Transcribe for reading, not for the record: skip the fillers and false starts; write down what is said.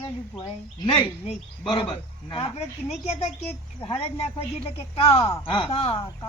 હોય નહીં. નહીં. બરોબર. ના, ના. આપણે નહીં કહેતા કે હરજ નાખવા જઈએ એટલે કે કા કા. કા.